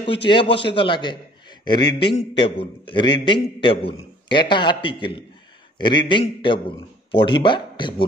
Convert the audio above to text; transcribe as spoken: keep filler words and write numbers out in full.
କହିଛି, ଏ ବସେଇଦେଲା ଆଗେ। Reading table, reading table, ଏଟା article. Reading table, ପଢ଼ିବା ଟେବୁଲ।